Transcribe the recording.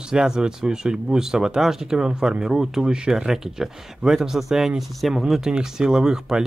Связывает свою судьбу с саботажниками, он формирует туловище Реккиджа. В этом состоянии система внутренних силовых полей.